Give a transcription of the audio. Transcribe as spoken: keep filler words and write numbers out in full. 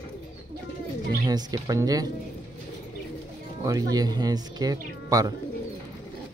ये हैं इसके पंजे और ये हैं इसके पर।